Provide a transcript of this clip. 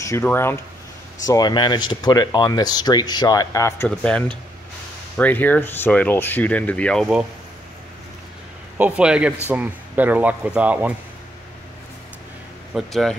Shootaround. So I managed to put it on this straight shot after the bend right here, so it'll shoot into the elbow. Hopefully I get some better luck with that one. But